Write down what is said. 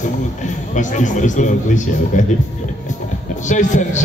Mas isto não é um clichê, ok? Jason.